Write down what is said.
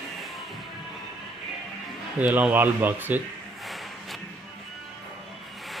இதெல்லாம் வால் பாக்ஸு.